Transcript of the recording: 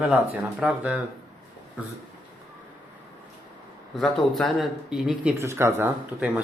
Rewelacja, naprawdę. Za tą cenę i nikt nie przeszkadza. Tutaj macie.